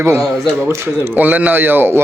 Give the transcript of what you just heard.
হ্যাঁ, যাইবো, অবশ্যই যাইবো। অনলাইন না।